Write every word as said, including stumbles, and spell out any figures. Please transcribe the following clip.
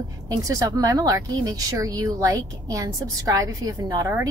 Thanks for stopping by Malarkey. Make sure you like and subscribe if you have not already.